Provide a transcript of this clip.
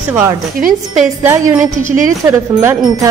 Vardır. Twin Space'ler yöneticileri tarafından.